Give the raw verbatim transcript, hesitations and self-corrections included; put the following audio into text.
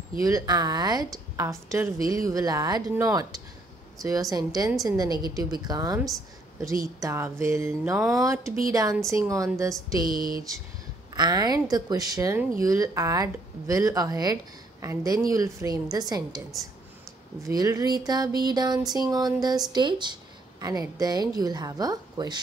You'll add after will, you will add not. So your sentence in the negative becomes Rita will not be dancing on the stage. And the question, you'll add will ahead and then you'll frame the sentence. Will Rita be dancing on the stage? And at the end you'll have a question.